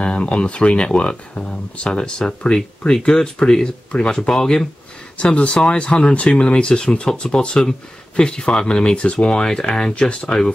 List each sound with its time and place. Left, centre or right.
0.0 s speech: left
5.1 s speech: left